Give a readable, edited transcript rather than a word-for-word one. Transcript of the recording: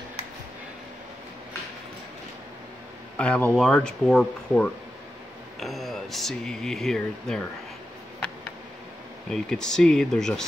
I have a large bore port. Let's see here, there. Now you can see there's a